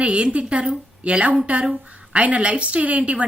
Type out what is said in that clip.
ఏం తింటారు? ఎలా ఉంటారు? ఆయన లైఫ్ స్టైల్ ఏంటి?